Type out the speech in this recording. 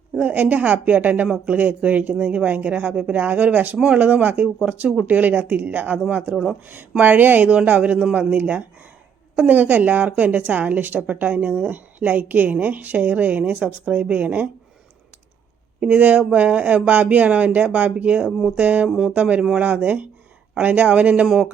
ഇത് എന്റെ ഹാപ്പിയായിട്ട് എന്റെ മക്കൾ കേക്ക് കഴിക്കുന്നത് എനിക്ക് ഭയങ്കര ഹാപ്പി. പിന്നെ ആകെ ഒരു വിഷമമുള്ളത് ബാക്കി കുറച്ച് കുട്ടികൾ ഇതിനകത്തില്ല, അത് മാത്രമേ ഉള്ളൂ. മഴയായതുകൊണ്ട് അവരൊന്നും വന്നില്ല. അപ്പം നിങ്ങൾക്ക് എല്ലാവർക്കും എന്റെ ചാനൽ ഇഷ്ടപ്പെട്ടാൽ എന്നെ ഒന്ന് ലൈക്ക് ചെയ്യണേ, ഷെയർ ചെയ്യണേ, സബ്സ്ക്രൈബ് ചെയ്യണേ. പിന്നെ ഇത് ബാബിയാണ്, അവന്റെ ബാബിക്ക് മൂത്ത മരുമോളാതെ അവനെന്റെ.